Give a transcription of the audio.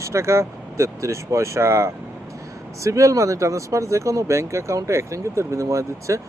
টাকা 33 পয়সা। CBL money transfer যে কোনো ব্যাংক অ্যাকাউন্টে 1 রিঙ্গিতের বিনিময়ে দিচ্ছে।